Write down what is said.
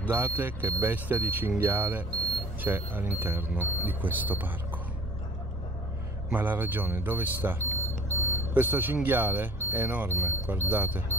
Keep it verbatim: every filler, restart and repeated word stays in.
Guardate che bestia di cinghiale c'è all'interno di questo parco. Ma la ragione dove sta? Questo cinghiale è enorme, guardate.